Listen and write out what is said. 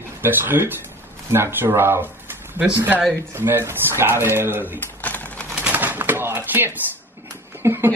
Beschuit. Naturaal. Beschuit. Met scaleli. Oh, chips.